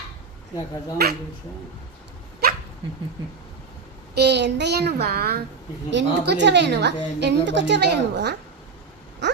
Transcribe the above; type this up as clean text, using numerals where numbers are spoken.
ఏందయ్యా నువ్వా? ఎందుకు వచ్చావయ్యా నువ్వా? ఎందుకు వచ్చావయ్యా నువ్వా?